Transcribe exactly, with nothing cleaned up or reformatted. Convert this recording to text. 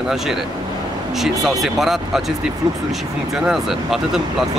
Menajere. Și s-au separat aceste fluxuri și funcționează atât în platforma.